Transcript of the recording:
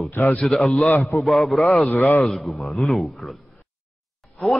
او تاسو د الله په باب راز راز ګمانونه وکړل. هو.